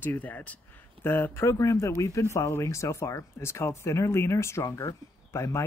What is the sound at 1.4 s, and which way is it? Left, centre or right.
Speech, left.